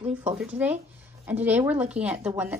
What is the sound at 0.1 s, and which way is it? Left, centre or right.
A woman's voice, centre.